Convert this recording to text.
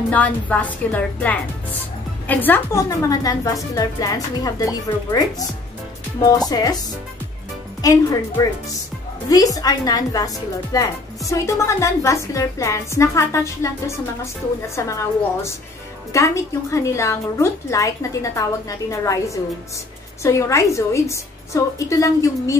Non-vascular plants. Example ng mga non-vascular plants, we have the liverworts, mosses, and hornworts. These are non-vascular plants. So, itong mga non-vascular plants, naka-attach lang to sa mga stone at sa mga walls gamit yung kanilang root-like na tinatawag natin na rhizoids. So, yung rhizoids, so ito lang yung